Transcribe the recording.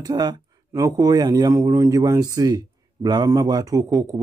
N'okuboyaanira mu bulungi bwa nsi buli awamma bw'atuuka okuba.